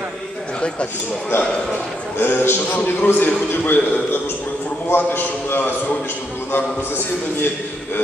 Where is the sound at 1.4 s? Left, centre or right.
Centre.